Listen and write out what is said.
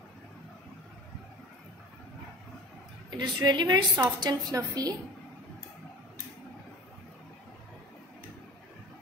It is really very soft and fluffy.